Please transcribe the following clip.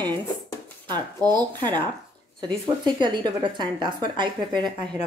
Ends are all cut up. So this will take a little bit of time. That's what I prepared ahead of.